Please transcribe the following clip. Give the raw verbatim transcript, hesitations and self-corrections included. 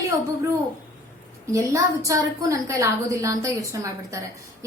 ಒಬ್ಬೊಬ್ರು ಎಲ್ಲಾ ವಿಚಾರಕ್ಕೂ ನನ್ನ ಕೈಲಿ ಆಗೋದಿಲ್ಲ ಅಂತ ಯೋಚನೆ ಮಾಡ್ಬಿಡ್ತಾರೆ.